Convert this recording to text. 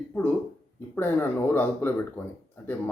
ఇప్పుడైనా నోరు అదుపులో పెట్టుకొని, అంటే.